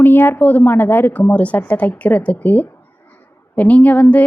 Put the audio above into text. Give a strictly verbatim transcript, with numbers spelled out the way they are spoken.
யார் போதுமானதாக இருக்கும் ஒரு சட்டை தைக்கிறதுக்கு. இப்போ நீங்கள் வந்து.